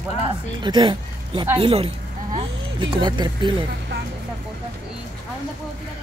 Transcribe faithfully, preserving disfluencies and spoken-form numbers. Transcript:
Sí. ¿Es qué? La pylori. Ajá. Helicobacter pylori. Esa cosa sí. ¿A dónde puedo tirar?